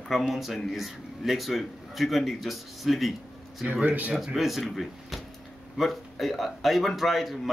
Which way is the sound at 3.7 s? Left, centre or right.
Right.